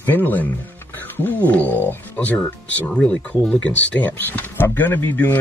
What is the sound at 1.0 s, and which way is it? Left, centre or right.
Music, left.